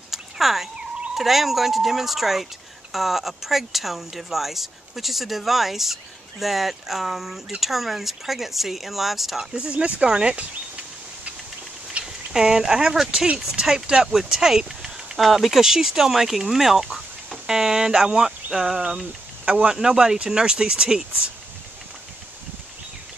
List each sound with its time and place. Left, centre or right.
0.1 s fowl: centre
1.1 s speech: centre
9.5 s speech: right
10.3 s a sound: right
12.0 s speech: centre